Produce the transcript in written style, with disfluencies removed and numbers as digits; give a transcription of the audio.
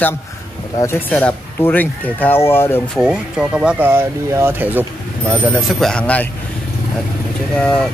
Một chiếc xe đạp touring thể thao đường phố cho các bác đi thể dục và rèn luyện sức khỏe hàng ngày. Đấy, một chiếc.